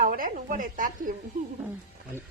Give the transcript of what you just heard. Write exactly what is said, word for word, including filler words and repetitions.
เอาได้หนูบ่ได้ตัดถิ่ม มัน